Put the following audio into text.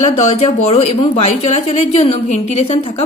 দরজা বড় এবং বায়ু চলাচলের জন্য ভেন্টিলেশন থাকা।